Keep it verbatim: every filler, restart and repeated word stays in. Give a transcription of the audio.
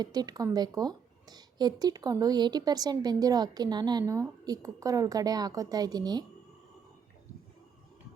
ಎತ್ತಿಟ್ಕೊಬೇಕು. ಎತ್ತಿಟ್ಕೊಂಡು eighty percent ಬೆಂದಿರೋ ಅಕ್ಕಿನ ನಾನು ಈ ಕುಕ್ಕರ್ ಒಳಗಡೆ ಹಾಕೋತಾ ಇದ್ದೀನಿ.